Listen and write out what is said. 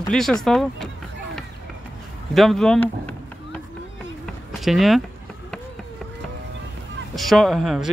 Тепліше стало? Йдемо додому? Ще ні? Що? Ага, вже.